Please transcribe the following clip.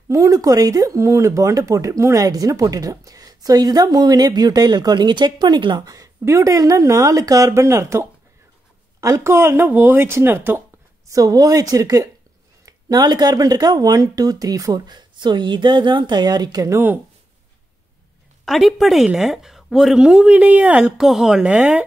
3 குறையுது, 3 பாண்டு போட்டு 3 ஹைட்ரஜனை போட்டுடுறேன். ஸோ இதுதான் மூவினே பியூட்டைல் ஆல்கஹால். நீங்கள் செக் பண்ணிக்கலாம். பியூட்டைல்னா 4 கார்பன் அர்த்தம், ஆல்கஹால்னா OHன்னு அர்த்தம். ஸோ OH இருக்குது, 4 கார்பன் இருக்கா, 1 2 3 4. ஸோ இதை தான் தயாரிக்கணும். அடிப்படையில் ஒரு மூவிணைய ஆல்கஹாலை